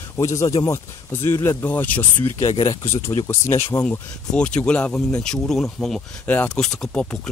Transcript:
Hogy az agyamat az őrületbe hajtsa, a szürke egerek között vagyok a színes manga, fortyogolálva minden csórónak magma, leátkoztak a papok.